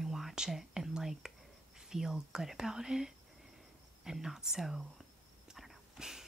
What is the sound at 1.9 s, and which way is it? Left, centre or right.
Speech, centre.